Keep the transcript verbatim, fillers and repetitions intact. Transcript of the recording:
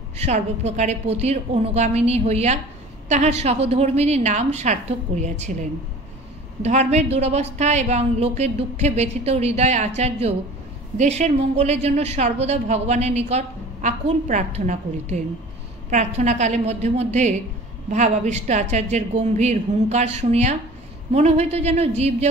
সর্বপ্রকারে পতির অনুগামিনী হইয়া তাহার সহধর্মিণী নাম সার্থক করিয়াছিলেন। ধর্মের দুরবস্থা এবং লোকের দুঃখে ব্যথিত হৃদয় আচার্য দেশের মঙ্গলের জন্য সর্বদা ভগবানের নিকট আকুল প্রার্থনা করিতেন। প্রার্থনাকালে মধ্যে মধ্যে ভাবাবিষ্ট আচার্যের গম্ভীর হুঙ্কার শুনিয়া মনে হইত যেন জীব।